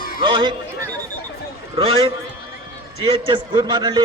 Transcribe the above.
Rohit GHS Goodmarnahalli.